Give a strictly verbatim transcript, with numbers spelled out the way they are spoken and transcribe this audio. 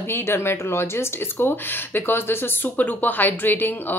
भी dermatologist इसको, because this is super duper hydrating.